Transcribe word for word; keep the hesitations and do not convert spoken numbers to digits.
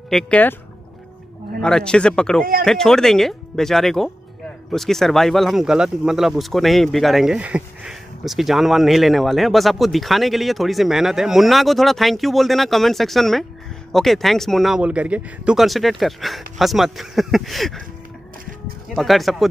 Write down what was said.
Take care और अच्छे से पकड़ो, फिर छोड़ देंगे बेचारे को। उसकी सर्वाइवल हम गलत मतलब उसको नहीं बिगाड़ेंगे, उसकी जान वान नहीं लेने वाले हैं। बस आपको दिखाने के लिए थोड़ी सी मेहनत है। मुन्ना को थोड़ा thank you बोल देना कमेंट सेक्शन में। ओके thanks Munna बोल करके। तू कंसंट्रेट कर, हंस मत। पकड़ सबको।